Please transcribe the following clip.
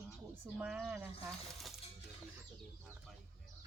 กุสุมานะคะ เดี๋ยวดีก็จะเดินทางไปอีกแล้ว